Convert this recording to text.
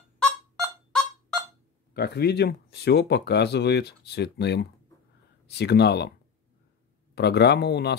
Как видим, все показывает цветным сигналом. Программа у нас.